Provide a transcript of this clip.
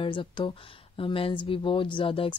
अब तो मेंस भी बहुत ज़्यादा।